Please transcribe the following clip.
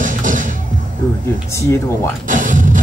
呢條支都冇埋。